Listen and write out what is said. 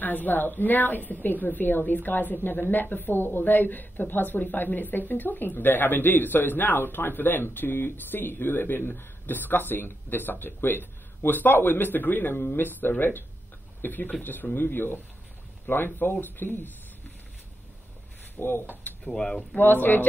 As well. Now it's a big reveal. These guys have never met before, although for the past 45 minutes they've been talking. They have indeed. So it's now time for them to see who they've been discussing this subject with. We'll start with Mr. Green and Mr. Red. If you could just remove your blindfolds, please. Whoa. Wow. Whilst you're